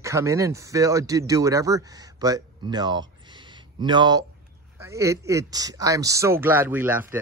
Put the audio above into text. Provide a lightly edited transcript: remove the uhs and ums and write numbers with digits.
Come in and fill, do whatever. But no, I'm so glad we left it.